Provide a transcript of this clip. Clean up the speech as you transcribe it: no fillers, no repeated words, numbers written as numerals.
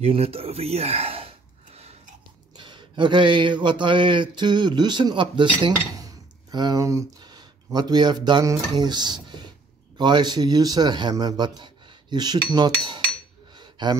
Unit over here. Okay, to loosen up this thing, what we have done is, guys, you use a hammer, but you should not hammer.